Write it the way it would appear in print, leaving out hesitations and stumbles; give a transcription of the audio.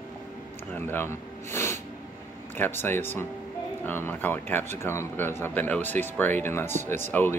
And capsaicin. I call it capsicum because I've been OC sprayed, and it's